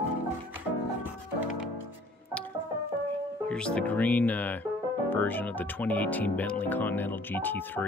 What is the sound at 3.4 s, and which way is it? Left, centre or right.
Speech, centre.